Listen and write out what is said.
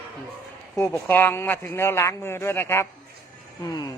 ผู้ปกครองมาถึงแล้วล้างมือด้วยนะครับ